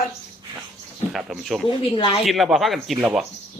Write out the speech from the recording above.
ครับท่านผู้ชม กุ้งบินหลาย กินแล้วบ่พากันกินแล้วบ่